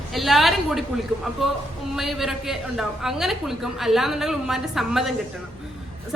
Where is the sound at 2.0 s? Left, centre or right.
Centre.